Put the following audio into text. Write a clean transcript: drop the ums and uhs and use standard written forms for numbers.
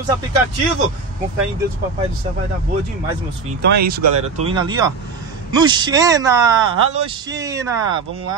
Os aplicativos, com fé em Deus, o Papai do Céu vai dar boa demais, meus filhos. Então é isso, galera. Tô indo ali, ó, no China. Alô, China. Vamos lá.